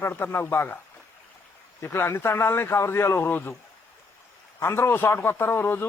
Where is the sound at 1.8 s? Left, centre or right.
Left.